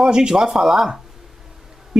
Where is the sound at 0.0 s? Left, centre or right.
Right.